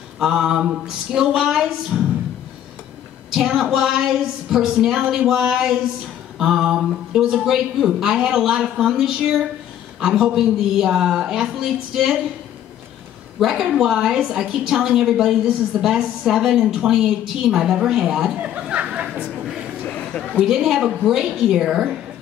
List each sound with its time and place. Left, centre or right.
0.2 s a woman's voice: centre
3.3 s a woman's voice: centre
9.9 s a woman's voice: centre
13.4 s a woman's voice: centre
18.6 s a sound: centre
19.8 s a sound: centre
20.3 s a woman's voice: centre